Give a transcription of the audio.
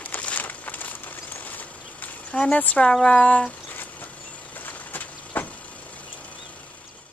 Hi, Miss Rara.